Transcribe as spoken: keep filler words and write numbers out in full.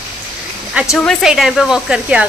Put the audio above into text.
अच्छा मैं सही टाइम पे वॉक करके आ।